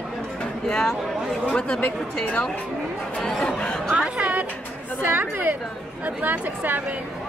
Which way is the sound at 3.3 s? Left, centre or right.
Centre.